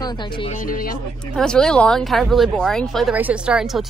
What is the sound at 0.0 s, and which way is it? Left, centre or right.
Speech, centre.